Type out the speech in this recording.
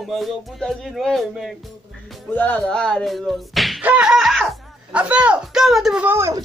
Puta, así no es, men. Puta la cara, eso. ¡Alfredo, cálmate, por favor!